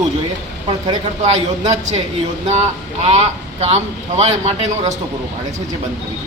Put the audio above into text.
જોઈએ, પણ ખરેખર તો આ યોજના જ છે. એ યોજના આ કામ થવા માટેનો રસ્તો પૂરો પાડે છે, જે બંધ થવી જોઈએ.